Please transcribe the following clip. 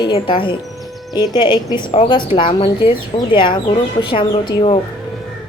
येत आहे. येत्या 21 ऑगस्टला म्हणजेच उद्या गुरुपुष्यामृत योग.